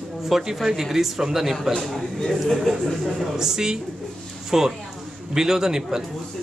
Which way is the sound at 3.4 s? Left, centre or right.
Centre.